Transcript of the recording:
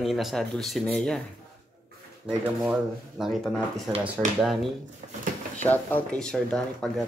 Kanina sa Dulcinea Megamall, nakita natin sila Sir Danny. Shout out kay Sir Danny.